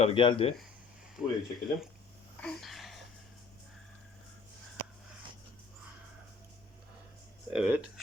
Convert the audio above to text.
Geldi. Buraya çekelim. Evet.